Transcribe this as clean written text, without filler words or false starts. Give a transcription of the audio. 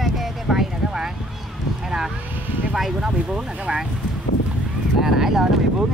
Cái vây nè các bạn. Đây nè, cái vây của nó bị vướng nè các bạn. Nè, nãy lên nó bị vướng.